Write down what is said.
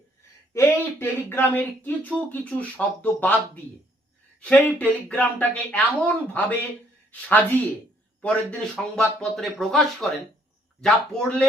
এই টেলিগ্রামের কিছু কিছু শব্দ বাদ দিয়ে সেই টেলিগ্রামটাকে এমনভাবে সাজিয়ে পরের দিন সংবাদপত্রে প্রকাশ করেন, যা পড়লে।